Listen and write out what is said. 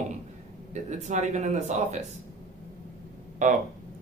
It's not even in this office. Oh.